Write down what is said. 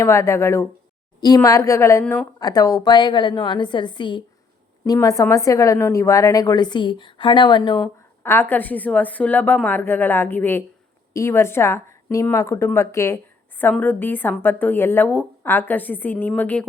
ಧನ್ಯವಾದಗಳು. ಈ ಮಾರ್ಗಗಳನ್ನು ಅಥವಾ ಉಪಾಯಗಳನ್ನು ಅನುಸರಿಸಿ ನಿಮ್ಮ ಸಮಸ್ಯೆಗಳನ್ನು ನಿವಾರಣೆಗೊಳಿಸಿ ಹಣವನ್ನು ಆಕರ್ಷಿಸುವ ಸುಲಭ ಮಾರ್ಗಗಳಾಗಿವೆ. ಈ ವರ್ಷ ನಿಮ್ಮ ಕುಟುಂಬಕ್ಕೆ ಸಮೃದ್ಧಿ, ಸಂಪತ್ತು ಎಲ್ಲವೂ ಆಕರ್ಷಿಸಿ ನಿಮಗೆ.